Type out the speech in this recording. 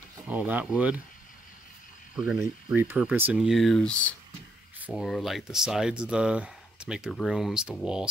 All that wood we're going to repurpose and use for like the sides of the, to make the rooms, the wall